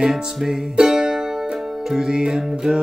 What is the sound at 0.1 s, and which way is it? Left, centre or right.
Music, centre.